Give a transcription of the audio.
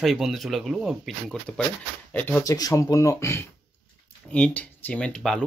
এই বন্ধু চুলাগুলো ফিটিং করতে পারেন। এটা হচ্ছে সম্পূর্ণ ইট, সিমেন্ট, বালু।